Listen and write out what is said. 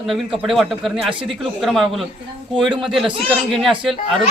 नवीन कपडे वाटप करणे असे देखील उपक्रम राबवले. कोविडमध्ये लसीकरण घेणे असेल, आरोग्य.